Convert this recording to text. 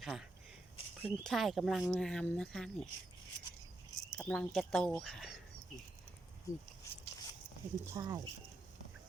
ค่ะ พึ่งช่ายกำลังงามนะคะเนี่ย กำลังจะโตค่ะ นี่ พึ่งช่าย